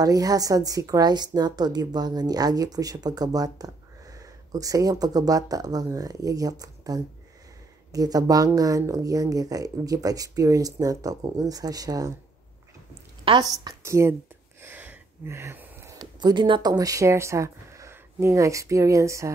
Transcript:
Pareha sad si Christ nato, di ba, nga niagi po siya pagkabata. Ug sa iyang pagkabata ba nga iya gyapon tang gitabangan ug iyang gipa-experience nato kung unsa siya as a kid. Pwede nato ma-share sa ni nga experience sa.